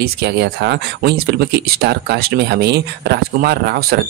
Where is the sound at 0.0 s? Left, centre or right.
Right.